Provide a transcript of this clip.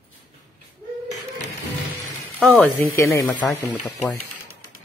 Oh, jing te nei imacha kimu tapoi.